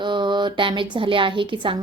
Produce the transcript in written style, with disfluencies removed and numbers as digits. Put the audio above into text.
Damage झाले आहे की चांगले.